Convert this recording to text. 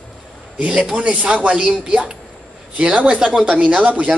Y le pones agua limpia. Si el agua está contaminada, pues ya